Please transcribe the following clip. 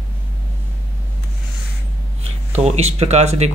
तो इस प्रकार से देखो।